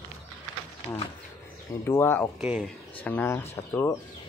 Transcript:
Nah, ini dua okey. Sana satu.